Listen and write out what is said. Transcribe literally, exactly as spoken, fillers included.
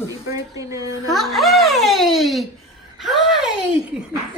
Happy birthday, Nana. Hi! Hi!